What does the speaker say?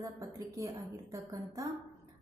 ಪತ್ರಿಕೆ ಆಗಿರ್ತಕ್ಕಂಥ.